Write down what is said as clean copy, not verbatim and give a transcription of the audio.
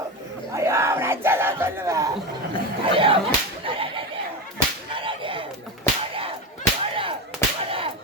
ஐயோ, அவனை அடிச்சாதான் சொல்லுவேன். ஐயோ.